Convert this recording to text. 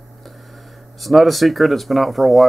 It's not a secret, it's been out for a while.